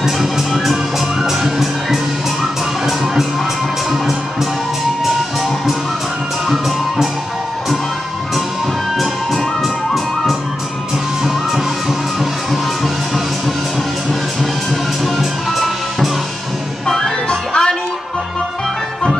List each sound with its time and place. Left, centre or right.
0.0 s music: centre
9.3 s music: centre
15.1 s music: centre
16.8 s music: centre